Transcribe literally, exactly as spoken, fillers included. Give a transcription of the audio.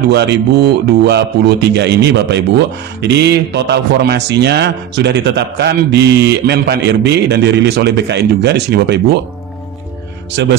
dua ribu dua puluh tiga ini Bapak Ibu. Jadi total formasinya sudah ditetapkan di Menpan R B dan dirilis oleh B K N juga di sini Bapak Ibu. Sebesar